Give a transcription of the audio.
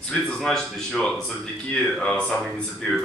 Слід зазначити, що завдяки саме ініціативі.